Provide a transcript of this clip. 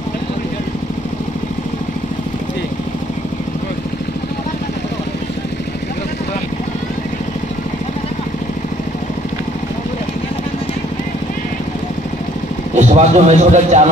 इस बार जो मैसूर का 4।